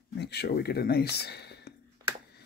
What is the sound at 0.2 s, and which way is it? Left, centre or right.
Speech, left.